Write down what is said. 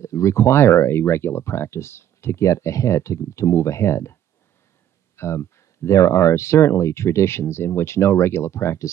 require a regular practice to get ahead, to move ahead. There are certainly traditions in which no regular practice